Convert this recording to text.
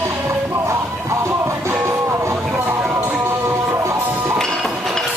Yeah. And we're going to figure out a way to get these